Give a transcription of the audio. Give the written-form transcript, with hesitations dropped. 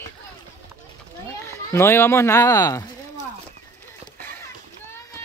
No llevamos nada.